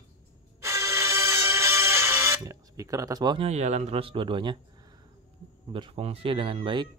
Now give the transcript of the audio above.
Ya, speaker atas bawahnya jalan terus dua-duanya, berfungsi dengan baik.